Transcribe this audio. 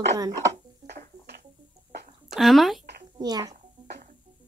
Gun. Am I? Yeah.